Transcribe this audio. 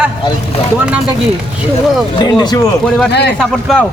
তোমার নামটা কি? শুভ। পরিবার থেকে সাপোর্ট পাও?